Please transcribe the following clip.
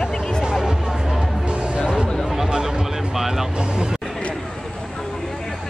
Tigisa kayo. Alam mo lang yung bala ko.